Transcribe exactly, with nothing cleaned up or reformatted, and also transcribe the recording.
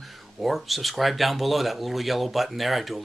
Or subscribe down below, that little yellow button there. I do a